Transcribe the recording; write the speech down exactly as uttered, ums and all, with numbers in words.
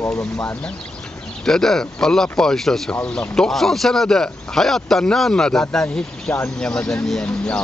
Oğlum var mı? Dede Allah bağışlasın. Allah doksan senede hayattan ne anladın? Ya ben hiçbir şey anlayamadım yeğenim ya.